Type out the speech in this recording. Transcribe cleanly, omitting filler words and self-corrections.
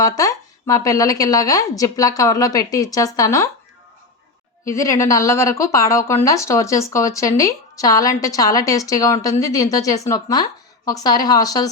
తర్వాత మా పిల్లలకి ఇలాగా జిప్లాక్ కవర్లో పెట్టి ఇచ్చేస్తాను. ఇది 2 నెలల వరకు పాడవకుండా స్టోర్ చేసుకోవచ్చండి. చాలా అంటే చాలా టేస్టీగా ఉంటుంది దీంతో చేసిన ఉప్మా. ఒకసారి హాస్టల్స్.